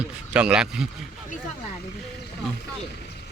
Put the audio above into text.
ช่องหลัก มีช่องหลายเลย